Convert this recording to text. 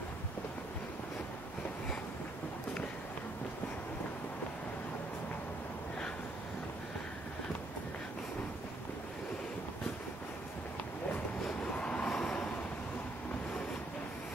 (no speech)